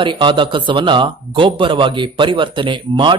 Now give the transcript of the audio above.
ಆದ ಕಸವನ್ನ ಗೊಬ್ಬರವಾಗಿ ಪರಿವರ್ತನೆ ಮಾಡಿ.